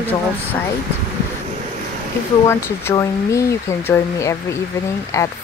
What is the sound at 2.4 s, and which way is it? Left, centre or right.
Speech, centre.